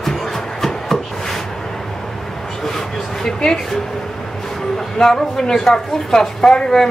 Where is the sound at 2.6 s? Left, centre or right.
Centre.